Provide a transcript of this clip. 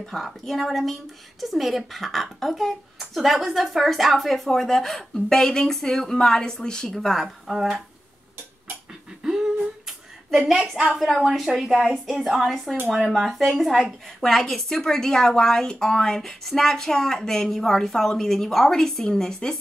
Pop. You know what I mean? Just made it pop, okay? So that was the first outfit for the bathing suit modestly chic vibe, all right? The next outfit I want to show you guys is honestly one of my things. When I get super DIY on Snapchat, then you've already followed me, then you've already seen this. This